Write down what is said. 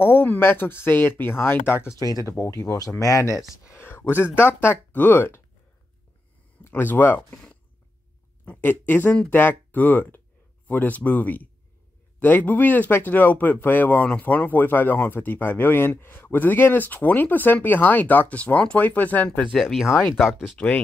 All metrics say it's behind Doctor Strange and the Multiverse of Madness, which is not that good as well. It isn't that good for this movie. The movie is expected to open for around 145 to 155 million, which again is 20% behind Doctor Strange, 20% behind Doctor Strange.